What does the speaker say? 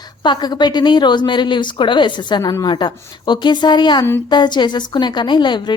పక్కకు పెట్టిన ఈ రోజ్మేరీ లీవ్స్ కూడా వేసేసాను అనమాట. ఒకేసారి అంతా చేసేసుకునే కానీ ఇలా ఎవ్రీ